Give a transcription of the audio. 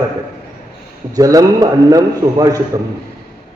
ಜಲಂ ಅನ್ನಂ ಸುಭಾಷಿತಂ.